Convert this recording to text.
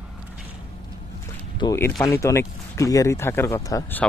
তো এর পানি তো অনেক ক্লিয়ারই থাকার কথা।